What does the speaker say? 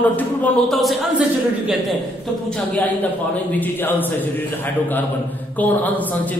और triple bond होता है उसे अनसैचुरेटेड कहते हैं। तो पूछा गया in the following which is unsaturated hydrocarbon, कौन अनसैचुरेटेड।